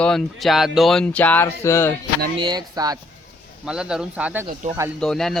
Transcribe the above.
2 4 2 4 6 नमी 1 7. मला धरून 7 आहे का तो खाली दोन्या.